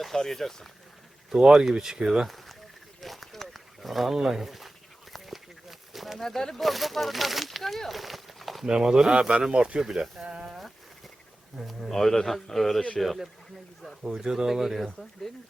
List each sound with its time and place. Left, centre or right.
0.0 s a man's voice: centre
1.4 s speech: centre
2.2 s a sound: centre
4.2 s speech: centre
5.1 s a sound: centre
6.1 s a man's voice: centre
6.6 s speech: centre
8.6 s speech: centre
9.5 s speech: right
9.9 s speech: centre
10.2 s speech: right
11.9 s a man's voice: centre
14.0 s speech: centre